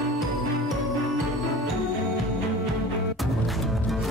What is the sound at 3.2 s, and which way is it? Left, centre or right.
Music, centre.